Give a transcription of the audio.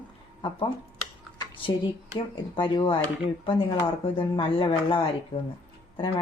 അപ്പം ശരിക്കും ഇത് പരുവമായിരിക്കും. ഇപ്പം നിങ്ങൾ ഓർക്കും ഇത് നല്ല വെള്ളമായിരിക്കുമെന്ന്. ഇത്രയും.